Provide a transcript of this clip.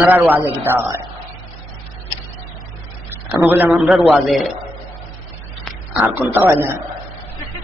আপনারার ওয়াজে কিতা হয়? আমি বললাম, আমরা ওয়াজে আর কোনটা হয় না।